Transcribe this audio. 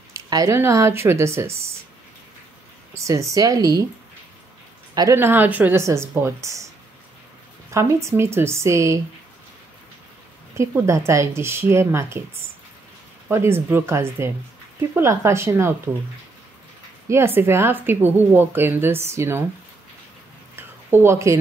I don't know how true this is. Sincerely, I don't know how true this is, but permit me to say, people that are in the share markets, all these brokers them, people are cashing out too. Yes, if you have people who work in this, you know, who work in